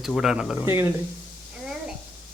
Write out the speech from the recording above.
ചൂടാണുള്ളത്. എങ്ങനെയുണ്ട്?